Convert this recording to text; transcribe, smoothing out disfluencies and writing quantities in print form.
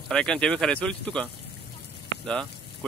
Рајкан, тебе харесва ли ти тука? Да.